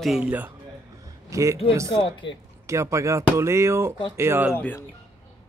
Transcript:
Bottiglia che, Due coche. Che ha pagato Leo e Albia. Uomini.